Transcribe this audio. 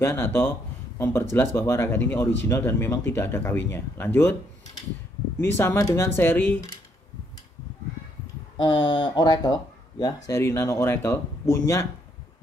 Atau memperjelas bahwa raket ini original dan memang tidak ada KW-nya. Lanjut. Ini sama dengan seri Oracle ya, seri Nano Oracle punya.